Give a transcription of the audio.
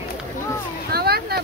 Awas.